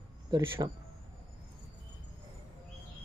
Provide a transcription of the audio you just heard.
தரிசனம்.